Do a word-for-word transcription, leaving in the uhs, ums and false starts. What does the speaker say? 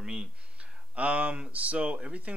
Me. Um, so everything.